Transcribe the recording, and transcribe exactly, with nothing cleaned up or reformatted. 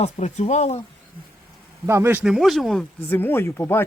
Спрацювала. Да, ми ж не можемо зимою побачити.